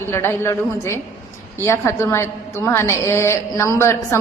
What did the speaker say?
लढाई लढू हुजे. या खातर मैं तुम्हाने ए नंबर.